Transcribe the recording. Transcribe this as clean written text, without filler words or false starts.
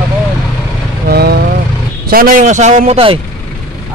Sana yung asawa mo, tay?